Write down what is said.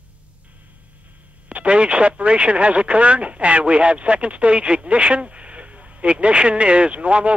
Stage separation has occurred, and we have second stage ignition. Ignition is normal.